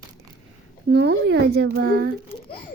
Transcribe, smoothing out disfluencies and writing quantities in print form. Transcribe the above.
Ne oluyor acaba?